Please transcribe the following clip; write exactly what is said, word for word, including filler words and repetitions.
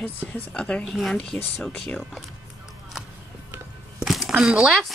His, his other hand, he is so cute. Um, the last